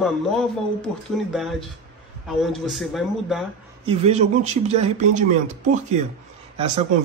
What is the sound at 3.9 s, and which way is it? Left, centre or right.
A man's voice, centre.